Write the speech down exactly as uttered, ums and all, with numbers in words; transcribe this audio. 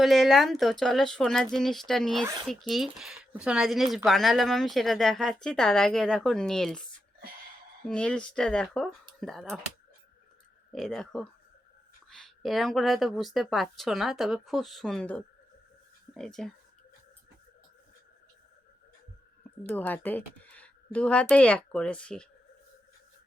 চলে এলাম। তো চলো সোনার জিনিসটা নিয়ে এসেছি, কি সোনার জিনিস বানালাম আমি সেটা দেখাচ্ছি। তার আগে দেখো নেলস, নেলসটা দেখো, দাঁড়াও, এই দেখো, এরকম করে হয়তো বুঝতে পারছো না, তবে খুব সুন্দর। এই যে দু হাতে, দু হাতেই এক করেছি।